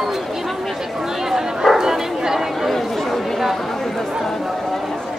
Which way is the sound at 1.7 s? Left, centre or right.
Centre.